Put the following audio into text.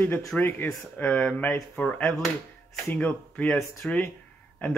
The trick is made for every single PS3, and